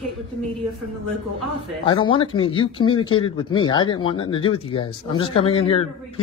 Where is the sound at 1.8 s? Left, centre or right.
Centre.